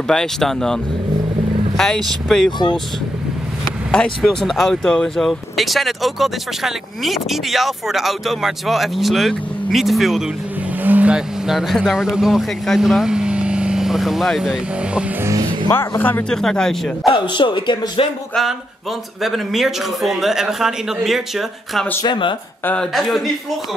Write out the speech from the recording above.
Erbij staan dan. IJspegels. IJspegels aan de auto en zo. Ik zei net ook al, dit is waarschijnlijk niet ideaal voor de auto, maar het is wel eventjes leuk. Niet te veel doen. Kijk, daar wordt ook allemaal gekkigheid gedaan. Wat een geluid, hé. Maar we gaan weer terug naar het huisje. Oh, zo, ik heb mijn zwembroek aan, want we hebben een meertje gevonden. En we gaan in dat meertje gaan we zwemmen. Even niet vloggen.